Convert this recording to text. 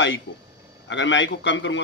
आई को। अगर मैं आई को कम करूंगा।